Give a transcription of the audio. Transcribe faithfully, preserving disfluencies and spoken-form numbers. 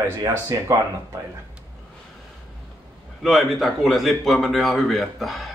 Ässien kannattajille? No ei mitään, kuulin, että lippuja on mennyt ihan hyvin, että.